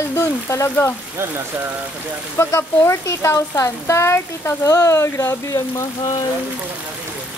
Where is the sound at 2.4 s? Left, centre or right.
Left.